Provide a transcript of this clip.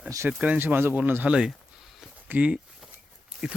शेतकऱ्यांशी माझं बोलणं झालं आहे की.